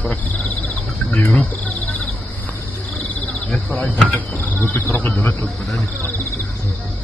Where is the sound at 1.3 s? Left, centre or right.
Left.